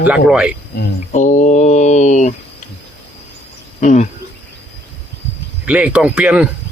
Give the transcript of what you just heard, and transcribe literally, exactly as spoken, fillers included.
หลักร้อย อืม โอ้อืม เลขต้องเปลี่ยน